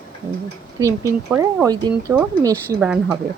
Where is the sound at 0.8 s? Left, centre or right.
Centre.